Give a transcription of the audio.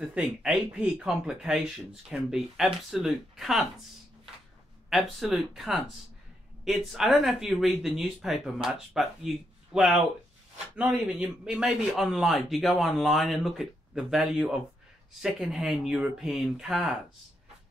The thing, AP complications can be absolute cunts. Absolute cunts. It's, I don't know if you read the newspaper much, but you, well, not even, you, it may be online. Do you go online and look at the value of second-hand European cars?